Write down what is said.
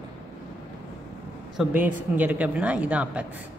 So base இங்கே இருக்குது அப்படின்னா இதுதான் அப்பெக்ஸ்.